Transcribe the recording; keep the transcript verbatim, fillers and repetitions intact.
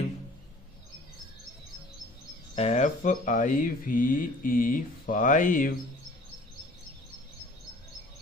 F I V E five.